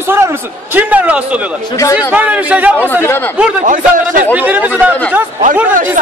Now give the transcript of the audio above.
Sorar mısın? Kimden rahatsız oluyorlar? Siz böyle bir şey yapmasanız buradaki insanlara biz bildirimizi dağıtacağız. Buradaki